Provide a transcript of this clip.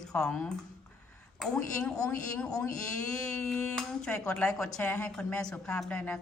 ของ อุ้งอิงอุ้งอิงอุ้งอิง ช่วยกดไลค์กดแชร์ให้คุณแม่สุภาพด้วยนะ